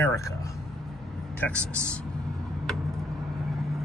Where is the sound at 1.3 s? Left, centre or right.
Centre.